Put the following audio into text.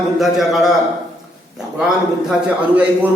बुद्धाच्या काळात भगवान बुद्धाचे अनुयायी कोण?